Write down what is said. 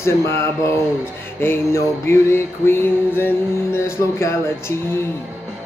In my bones. Ain't no beauty queens in this locality.